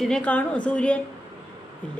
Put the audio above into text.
കാണുമോ സൂര്യൻ? ഇല്ല.